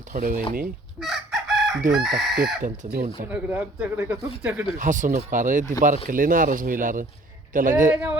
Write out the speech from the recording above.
थोड्या वेळाने देऊन टाक टेप त्यांचं, देऊन टाक. कोणाकडे, आमच्याकडे का तुमच्याकडे? हसू नको अरे, ती बारकले नाराज होईल अरे त्याला.